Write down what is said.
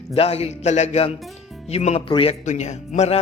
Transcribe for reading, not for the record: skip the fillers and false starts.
Dahil talagang yung mga proyekto niya, marami.